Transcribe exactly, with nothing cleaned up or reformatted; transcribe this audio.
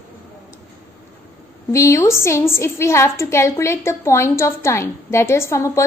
We use since if we have to calculate the point of time, that is from a